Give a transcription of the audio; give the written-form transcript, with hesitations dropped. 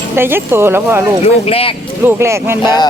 ได้จักตัวแล้วพ่อลูก ลูกแรก ลูกแรกแม่นบ่